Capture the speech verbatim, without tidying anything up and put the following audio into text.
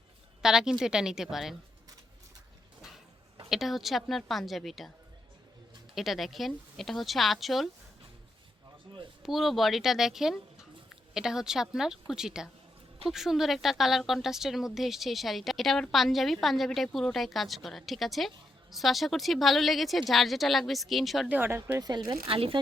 তারা কিন্তু এটা নিতে পারেন। এটা হচ্ছে আপনার পাঞ্জাবিটা, এটা দেখেন, এটা হচ্ছে আঁচল, পুরো বডিটা দেখেন, এটা হচ্ছে আপনার কুচিটা। খুব সুন্দর একটা কালার কন্ট্রাস্টের মধ্যে এসছে এই শাড়িটা। এটা আবার পাঞ্জাবি, পাঞ্জাবিটাই পুরোটাই কাজ করা, ঠিক আছে। সো আশা করছি ভালো লেগেছে। যার যেটা লাগবে স্ক্রিনশট দিয়ে অর্ডার করে ফেলবেন। আলিফা।